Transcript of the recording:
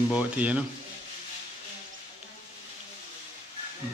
About it, you know.